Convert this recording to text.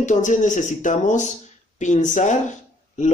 Entonces necesitamos pinzar.